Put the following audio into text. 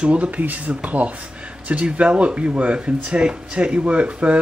To other pieces of cloth to develop your work and take your work further.